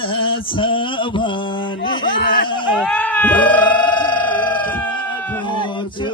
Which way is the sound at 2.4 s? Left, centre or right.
Centre.